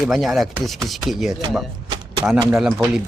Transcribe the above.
Banyak lah, kita sikit-sikit je sebab tanam dalam poly.